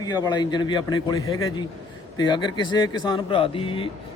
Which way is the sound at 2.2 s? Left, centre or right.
Centre.